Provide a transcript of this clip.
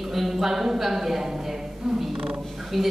In qualunque ambiente vivo. Quindi.